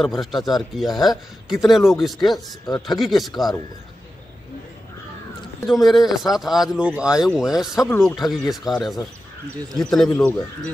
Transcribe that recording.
भ्रष्टाचार किया है, कितने लोग इसके ठगी के शिकार हुए हैं। जो मेरे साथ आज लोग आए हुए हैं, सब लोग ठगी के शिकार हैं सर, जितने भी लोग हैं।